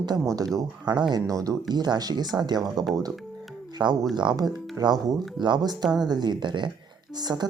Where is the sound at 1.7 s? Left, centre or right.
Right.